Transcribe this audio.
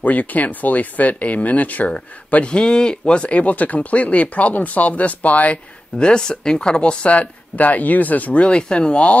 where you can't fully fit a miniature. But he was able to completely problem solve this by this incredible set that uses really thin walls.